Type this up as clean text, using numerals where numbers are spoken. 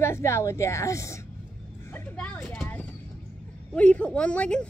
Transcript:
Best Ballet dash. What's a ballet dash? Where you put one leg in